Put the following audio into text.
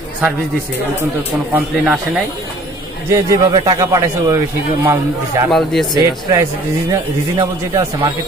Service দিছে, এই পর্যন্ত কোনো কমপ্লেন আসে নাই। যে যেভাবে টাকা পাঠাইছে ওইভাবে মাল দিছে। মাল দিয়েছে। Rate price reasonable যেটা আছে মার্কেট।